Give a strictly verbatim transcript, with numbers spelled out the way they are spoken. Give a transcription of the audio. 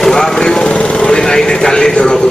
Το αύριο μπορεί να είναι καλύτερο από